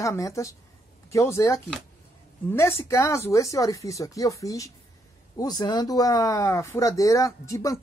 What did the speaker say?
Ferramentas que eu usei aqui. Nesse caso, esse orifício aqui eu fiz usando a furadeira de banquinho.